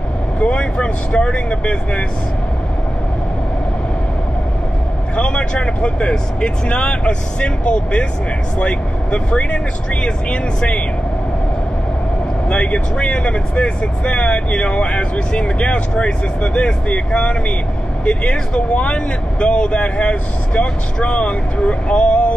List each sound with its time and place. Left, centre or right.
0.4 s speech: left
5.1 s speech: left
12.4 s speech: left